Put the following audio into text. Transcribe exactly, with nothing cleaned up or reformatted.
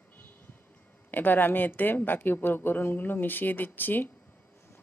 এবার আমি এতে বাকি উপকরণগুলো মিশিয়ে দিচ্ছি।